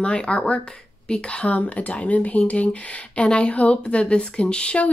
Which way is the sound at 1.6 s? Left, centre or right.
Left.